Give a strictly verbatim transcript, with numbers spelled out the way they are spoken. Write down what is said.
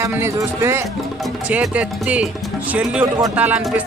ని చూస్తే చేతెత్తి సెల్యూట్ కొట్టాలనిపిస్తుంది.